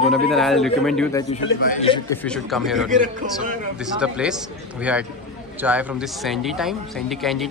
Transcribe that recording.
Gonna be, then I'll recommend you that if you should come here or not. So this is the place. We had chai from this Sandy Time, Sandy Candy.